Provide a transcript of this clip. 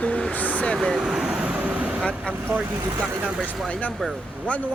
2, 7. At ang 4-digit lucky numbers mo ay number 1.